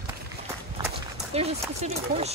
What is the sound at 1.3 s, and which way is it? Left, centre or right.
Speech, centre.